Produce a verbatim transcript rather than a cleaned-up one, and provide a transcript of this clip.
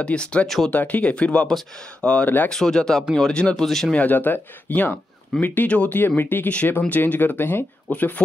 है, स्ट्रेच होता है, ठीक है, फिर वापस रिलैक्स हो जाता है, अपनी ओरिजिनल पोजीशन में आ जाता है। या मिट्टी जो होती है, मिट्टी की शेप हम चेंज करते हैं, उस पर।